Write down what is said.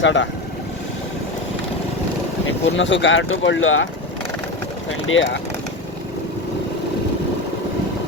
चढा आणि पूर्ण असो गारठो पडलो हा, थंडी हा.